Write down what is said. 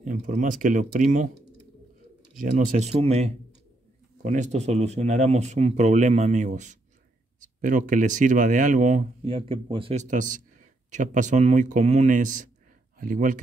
Por más que le oprimo, ya no se sume. Con esto solucionaremos un problema, amigos. Espero que les sirva de algo, ya que pues estas chapas son muy comunes, al igual que